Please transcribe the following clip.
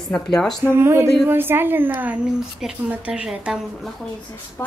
На пляж нам подают. Мы его взяли на минус первом этаже. Там находится спа.